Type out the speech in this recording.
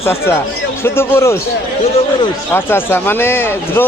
আচ্ছা, শুধু পুরুষ? শুধু পুরুষ। আচ্ছা আচ্ছা, মানে।